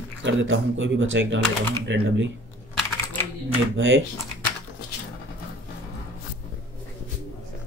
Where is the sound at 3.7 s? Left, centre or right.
Right.